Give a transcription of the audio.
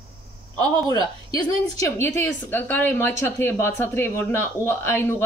Ահա որա։ Ես նույնիսկ չեմ, եթե ես կարեի մաչա թեյը բացատրեի, որ նա այն։